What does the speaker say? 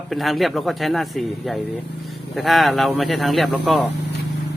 เป็นทางเรียบเราก็ใช้หน้าสี่ใหญ่ดีแต่ถ้าเราไม่ใช่ทางเรียบเราก็